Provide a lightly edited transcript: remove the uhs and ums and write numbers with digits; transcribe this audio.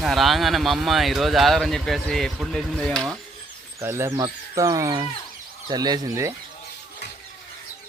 రాగానే మా అమ్మ ఈరోజు ఆధారం చెప్పేసి ఎప్పుడు లేచిందో ఏమో, కళ్ళ మొత్తం చల్లేసింది.